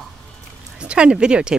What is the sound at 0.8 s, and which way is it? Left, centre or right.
Speech, centre.